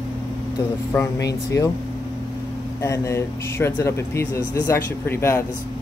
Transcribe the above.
To the front main seal, and it shreds it up in pieces. This is actually pretty bad. This